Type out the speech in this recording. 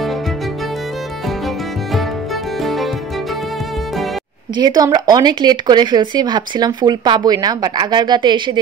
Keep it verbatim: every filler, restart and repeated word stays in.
যেহেতু আমরা অনেক লেট করে ফেলছি, ভাবছিলাম ফুল পাবোই না, বাট আগারগাঁওতে এসে।